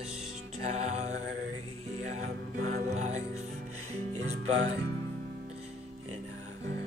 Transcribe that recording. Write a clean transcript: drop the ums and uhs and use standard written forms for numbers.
Tower, yeah, my life is but an hour.